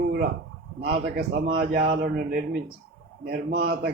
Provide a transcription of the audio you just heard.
నాటక సమాజాలను నిర్మించి నిర్మాత.